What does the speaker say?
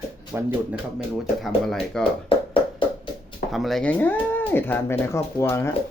วันหยุดนะครับ ไม่รู้จะทำอะไรก็ ทำอะไรง่ายๆ ทานภายในครอบครัวนะฮะ